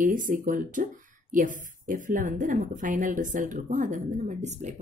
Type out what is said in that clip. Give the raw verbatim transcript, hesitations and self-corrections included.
Is equal to F. எஃப்ல வந்து நமக்கு final result இருக்கும். அதை வந்து நம்ம டிஸ்பிளே.